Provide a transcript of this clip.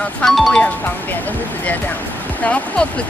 穿脱也很方便，就是直接这样。然后扣子。